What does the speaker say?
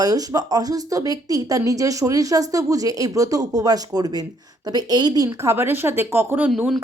বয়স বা অসুস্থ ব্যক্তি তার নিজের শরীর স্বাস্থ্য বুঝে এই ব্রত উপবাস করবেন। তবে এই দিন খাবারের সাথে কখনো নুন।